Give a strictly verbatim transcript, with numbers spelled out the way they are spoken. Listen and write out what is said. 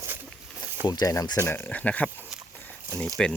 ภูมิใจนำเสนอนะครับ อันนี้เป็น